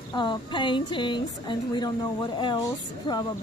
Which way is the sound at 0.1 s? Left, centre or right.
Centre.